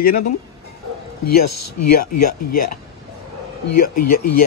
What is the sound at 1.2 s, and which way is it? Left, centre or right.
Speech, left.